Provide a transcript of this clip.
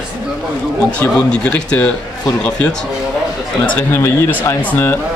Und hier wurden die Gerichte fotografiert. Und jetzt rechnen wir jedes einzelne.